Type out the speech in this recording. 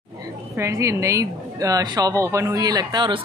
friends ये नई shop open हुई है लगता है, और उस